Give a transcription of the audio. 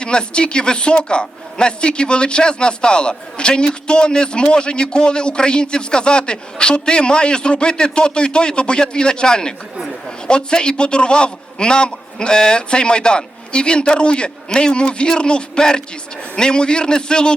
Настільки висока, настільки величезна стала, вже ніхто не зможе ніколи українцям сказати, що ти маєш зробити то, то і то, і то, бо я твій начальник. Оце і подарував нам цей Майдан. І він дарує неймовірну впертість, неймовірну силу.